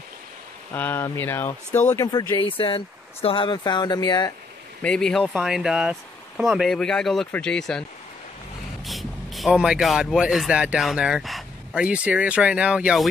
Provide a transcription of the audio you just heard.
You know, still looking for Jason. Still haven't found him yet. Maybe he'll find us. Come on, babe, we gotta go look for Jason. Oh my God, what is that down there? Are you serious right now? Yo, we